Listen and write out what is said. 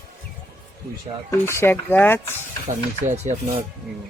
পুঁই শাক। পুঁই শাক গাছ। তার নিচে আছে আপনার।